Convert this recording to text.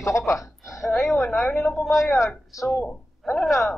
Ka pa. Ayun, ayaw nilang pumayag. So, ano na?